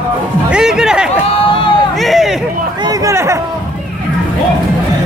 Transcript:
1g! 1g!